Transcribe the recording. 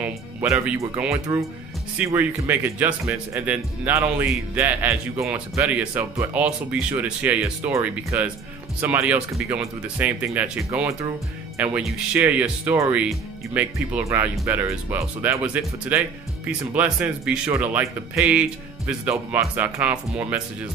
On whatever you were going through. See where you can make adjustments, and then not only that, as you go on to better yourself, but also be sure to share your story, because somebody else could be going through the same thing that you're going through. And when you share your story, you make people around you better as well. So that was it for today. Peace and blessings. Be sure to like the page. Visit theopenbox.com for more messages.